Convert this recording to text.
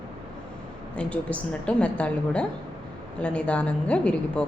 నేను చూపిస్తున్నట్టు మెత్తాళ్ళు కూడా అలా నిదానంగా విరిగిపో.